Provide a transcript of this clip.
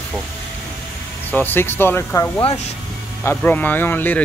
So $6 car wash. I brought my own little